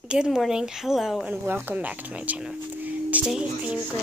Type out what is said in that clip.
Good morning, hello, and welcome back to my channel. Today I am going